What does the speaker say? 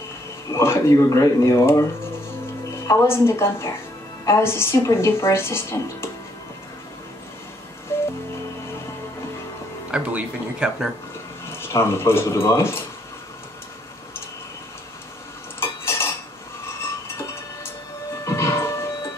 What? You were great in the OR. I wasn't a Gunther. I was a super duper assistant. I believe in you, Kepner. It's time to place the device.